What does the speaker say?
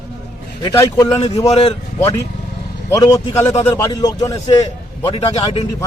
এটাই কল্যাণী ধীবরের বডি। পরবর্তীকালে তাদের বাড়ির লোকজন এসে বডিটাকে আইডেন্টিফাই।